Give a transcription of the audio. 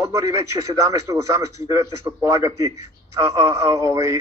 Odmori, već će 17., 18. i 19. polagati.